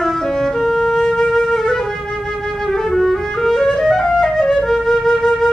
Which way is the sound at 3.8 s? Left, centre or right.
Centre.